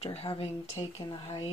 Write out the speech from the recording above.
After having taken a hiatus.